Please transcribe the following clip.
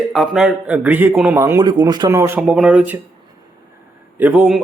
আপনার গৃহে কোনো মাঙ্গলিক অনুষ্ঠান হওয়ার সম্ভাবনা রয়েছে এবং।